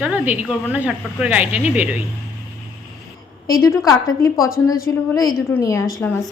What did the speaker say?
চলো দেরি করবো না, ঝটপট করে গাড়িটা নিয়ে বেরোই। এই দুটো কাঁকড়া ক্লিপ পছন্দ ছিল বলে এই দুটো নিয়ে আসলাম আজকে।